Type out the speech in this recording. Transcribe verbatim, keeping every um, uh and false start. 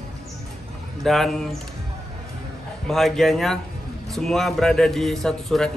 Dan bahagianya semua berada di satu surat.